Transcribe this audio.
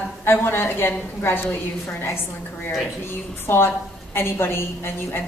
I want to again congratulate you for an excellent career. Thank you. You fought anybody and you ended.